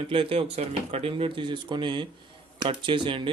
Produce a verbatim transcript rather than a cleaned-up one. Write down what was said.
ఎట్లయితే ఒకసారి మీరు కటింగ్ బ్లేడ్ తీసేసుకొని కట్ చేసేయండి.